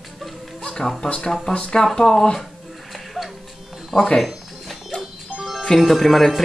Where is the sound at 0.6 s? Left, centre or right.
Left.